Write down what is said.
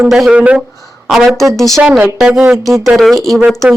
ಹೇಳು? ಅವತ್ತು ದಿಶಾ ನೆಟ್ಟಗೆ ಇದ್ದಿದ್ದರೆ ಇವತ್ತು.